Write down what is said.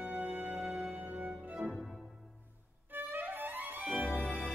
(no speech)